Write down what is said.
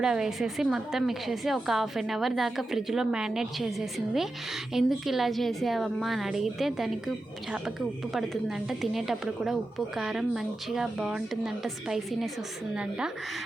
వేసేసి మొత్తం మిక్స్ చేసి ఒక half an hour దాకా ఫ్రిడ్జ్లో మ్యారినేట్ చేసేసింది. ఎందుకు ఇలా చేసావమ్మా అని అడిగితే దానికి చేపకి ఉప్పు పడుతుందంట, తినేటప్పుడు కూడా ఉప్పు కారం మంచిగా బాగుంటుందంట, స్పైసీనెస్ వస్తుందంట.